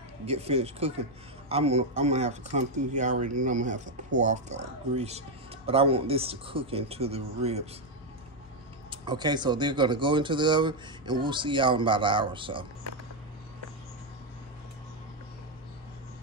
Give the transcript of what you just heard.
Get finished cooking. I'm gonna have to come through here. I already know I'm gonna have to pour off the grease, but I want this to cook into the ribs. Okay, so they're gonna go into the oven, and we'll see y'all in about an hour or so.